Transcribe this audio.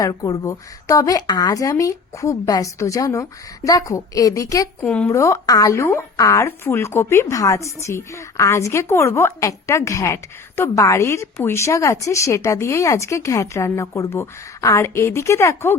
করব। তবে আজ আমি খুব ব্যস্ত জানো। দেখো এদিকে কুমড়ো, আলু আর ফুলকপি ভাজছি। আজকে করব একটা ঘ্যাট। তো বাড়ির পুঁইশাক আছে, সেটা দিয়েই আজকে ঘ্যাট রান্না করব। আর এদিকে দেখো।